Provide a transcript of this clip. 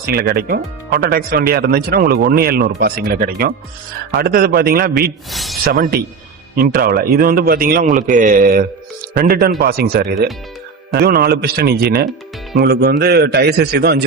பாசிங்கில் கிடைக்கும். Auto tax வண்டியாக இருந்துச்சுன்னா உங்களுக்கு 1,700 பாசிங்கில் கிடைக்கும். அடுத்தது பார்த்தீங்கன்னா B70 இன்ட்ராவில். இது வந்து பார்த்தீங்கன்னா உங்களுக்கு 2 ton passing sir. இதுவும் 4 பிஸ்டன் இன்ஜின். உங்களுக்கு வந்து டயர்ஸஸ் இதுவும் 5.